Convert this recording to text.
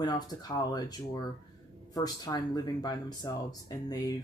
Went off to college or first time living by themselves, and they've